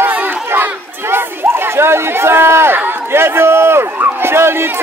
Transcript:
Čelnice! Jedu! Čelnice!